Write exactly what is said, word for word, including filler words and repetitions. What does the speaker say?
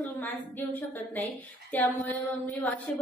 Mask घेऊ शकत नाही, त्यामुळे मग मी वॉशेबल.